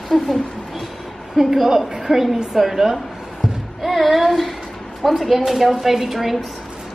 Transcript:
We got creamy soda. And once again, Miguel's baby drinks.